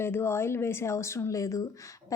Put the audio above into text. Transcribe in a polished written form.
లేదు, ఆయిల్ వేసే అవసరం లేదు.